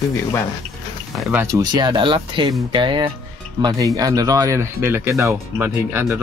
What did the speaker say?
Quý vị các bạn ạ. Và chủ xe đã lắp thêm cái màn hình Android đây này, đây là cái đầu màn hình Android.